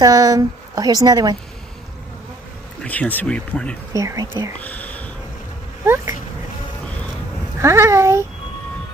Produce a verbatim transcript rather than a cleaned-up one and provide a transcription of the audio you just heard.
Um, oh, here's another one. I can't see where you're pointing. Here, right there. Look. Hi.